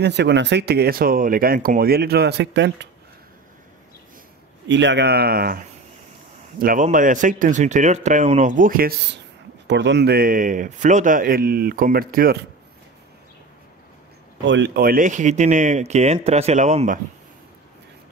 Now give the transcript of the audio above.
Con aceite, que eso le caen como 10 litros de aceite dentro. Y la bomba de aceite en su interior trae unos bujes por donde flota el convertidor o el eje que tiene, que entra hacia la bomba.